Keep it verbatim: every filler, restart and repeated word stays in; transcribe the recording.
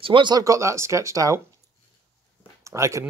So once I've got that sketched out, I can